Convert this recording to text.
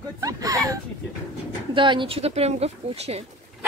Да, они что-то прям говкучие.